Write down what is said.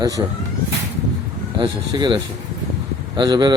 আসো আসো, শিগগির আসো, আসো, বেরো।